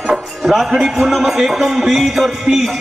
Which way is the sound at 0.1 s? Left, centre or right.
Centre.